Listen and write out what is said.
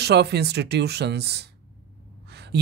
Of institutions.